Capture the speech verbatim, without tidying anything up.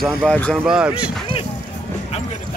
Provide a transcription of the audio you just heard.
On vibes on vibes.